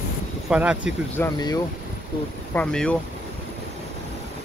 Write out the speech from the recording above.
Tout fanatik, tout zanmi yo, tout fanmi yo.